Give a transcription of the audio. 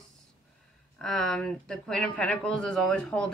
The Queen of Pentacles is always holding.